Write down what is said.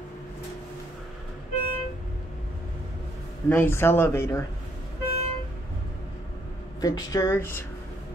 Nice elevator. Fixtures.